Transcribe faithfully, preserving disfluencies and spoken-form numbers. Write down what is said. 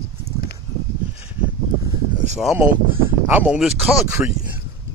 So I'm on, I'm on this concrete.